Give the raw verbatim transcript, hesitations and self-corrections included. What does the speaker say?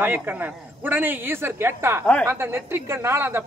மாயக்கண்ணன். உடனே ஈசர் கேட்டா அந்த நெற்றிக்கண்ணால் அந்த.